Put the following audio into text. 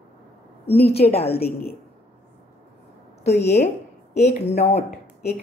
नीचे डाल देंगे। तो ये एक नॉट, एक